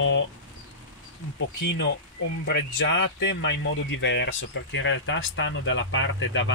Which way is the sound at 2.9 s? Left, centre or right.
Left.